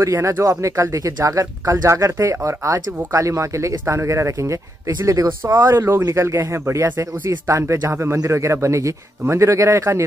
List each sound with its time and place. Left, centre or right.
0.0 s speech: right
5.7 s speech: right
8.2 s speech: right